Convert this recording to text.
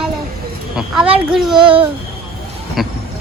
আবার ঘুরবো।